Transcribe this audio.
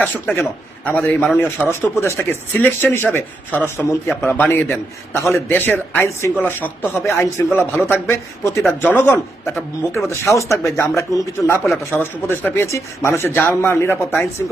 আসুক না কেন, আমাদের এই মাননীয় স্বরাষ্ট্র উপদেষ্টাকে সিলেকশন হিসাবে স্বরাষ্ট্রমন্ত্রী আপনারা বানিয়ে দেন, তাহলে দেশের আইন শৃঙ্খলা শক্ত হবে, আইন শৃঙ্খলা ভালো থাকবে, প্রতিটা জনগণ একটা বুকের মধ্যে সাহস থাকবে যে আমরা কোনো কিছু না পেলে একটা স্বরাষ্ট্র উপদেষ্টা পেয়েছি, মানুষের জানমাল নিরাপত্তা আইন শৃঙ্খলা।